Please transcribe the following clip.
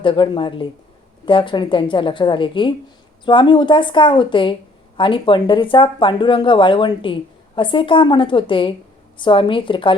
दगड मारले. त्या क्षणी त्यांच्या लक्षात आले की स्वामी उदास का होते आणि पंढरीचा पांडुरंग वाळवंटी असे का म्हणत होते. स्वामी त्रिकाल.